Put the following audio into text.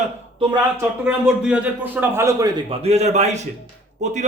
তোমরা চট্টগ্রাম বোর্ড 2000 প্রশ্নটা ভালো করে দেখবা, 2022-এ।